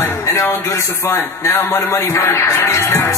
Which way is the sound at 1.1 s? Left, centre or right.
Left.